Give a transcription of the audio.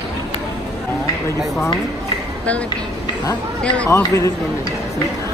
Where you from? Philippines. Huh? Philippines. Oh, Philippines.